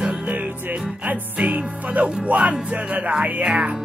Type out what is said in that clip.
Saluted and seen for the wonder that I am.